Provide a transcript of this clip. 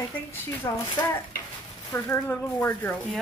I think she's all set for her little wardrobe.